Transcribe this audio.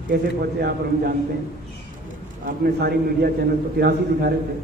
कैसे पहुंचे आप और हम जानते हैं। आपने सारी मीडिया चैनल तो 83 दिखा रहे थे।